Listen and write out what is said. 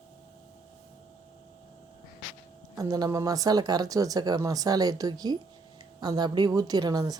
அந்த நம்ம மசாலா கரைச்சி வச்ச மசாலையை தூக்கி அந்த அப்படியே ஊற்றிடணும். அந்த.